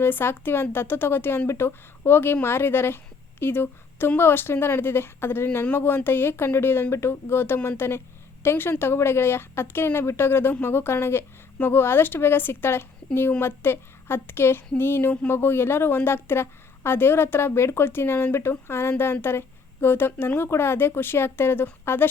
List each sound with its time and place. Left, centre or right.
0.0 s a woman's voice: left